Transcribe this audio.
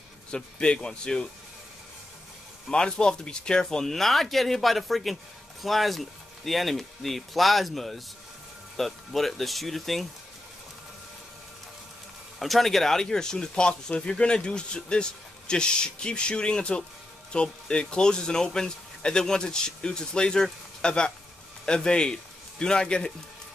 It's a big one, so might as well have to be careful not get hit by the freaking plasma, the enemy, the plasmas, the shooter thing. I'm trying to get out of here as soon as possible. So if you're gonna do this, just keep shooting until it closes and opens, and then once it shoots its laser, evade. Do not get hit.